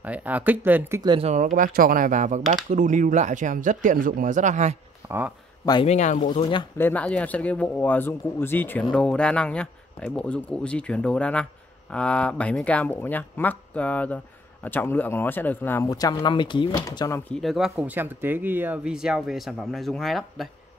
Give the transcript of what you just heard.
Đấy, kích lên sau đó các bác cho cái này vào và các bác cứ đun đi đun lại cho em, rất tiện dụng mà rất là hay. Đó, 70.000 bộ thôi nhá. Lên mã cho em sẽ cái bộ dụng cụ di chuyển đồ đa năng nhá. Đấy, bộ dụng cụ di chuyển đồ đa năng. 70k bộ nhá. Mắc trọng lượng của nó sẽ được là 150 kg, 150 kg. Đây các bác cùng xem thực tế cái video về sản phẩm này, dùng hay lắm. Đây.